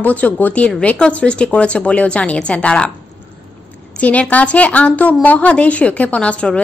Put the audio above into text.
সর্বোচ্চ গতির রেকর্ড সৃষ্টি করেছে বলেও জানিয়েছেন তারা। চীনের কাছে আন্তঃমহাদেশীয় ক্ষেপণাস্ত্র।